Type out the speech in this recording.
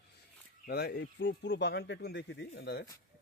দাদা, এই পুরো পুরো বাগানটা একটু দেখিয়ে দিই দাদা।